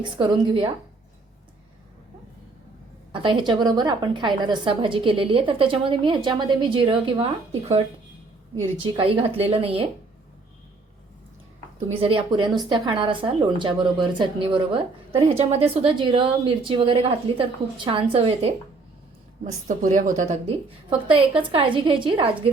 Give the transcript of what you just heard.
Mix करून घेऊया. आता ह्याच्याबरोबर आपण खायला रस्सा भाजी केलेली आहे, तर ह्याच्यामध्ये मी जिरं किंवा तिखट मिरची काही घातलेलं नाही आहे. तुम्ही जर या पुऱ्या नुसत्या खाणार असाल लोणच्याबरोबर, चटणीबरोबर, तर ह्याच्यामध्ये सुद्धा जिरं मिरची वगैरे घातली तर खूप छान चव येते. मस्त पुऱ्या होतात अगदी. फक्त एकच काळजी घ्यायची, राजगिरा.